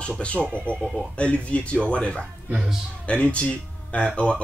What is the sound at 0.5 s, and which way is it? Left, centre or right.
Speech, left.